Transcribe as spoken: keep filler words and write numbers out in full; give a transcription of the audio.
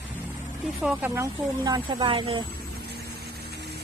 พี่โฟกับน้องภูมินอนสบายเลย